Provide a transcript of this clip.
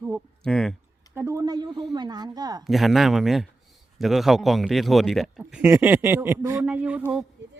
เออ ก็ดูใน YouTube ไม่นานก็ อย่าหันหน้ามาแม่เดี๋ยวก็เข้ากล้องที่โทษอีกแหละ ดูใน YouTube.